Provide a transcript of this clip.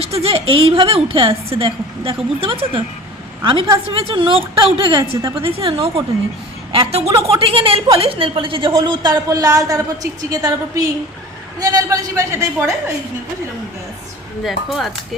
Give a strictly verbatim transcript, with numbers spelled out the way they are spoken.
যে এইভাবে উঠে আসছে, দেখো দেখো, বুঝতে পারছো তো? আমি ফার্স্টে ভেবেছি নখটা উঠে গেছে, তারপর দেখছি না নখ ওঠেনি। এতগুলো কোটিংয়ে nail polish, nail পলিশে যে হলুদ, তারপর লাল, তারপর চিকচিকে, তারপর পিঙ্ক, যে নেল পলিশই পাই সেটাই পরে, এই নেল পলিশ এরকম উঠে আসছে। দেখো আজকে।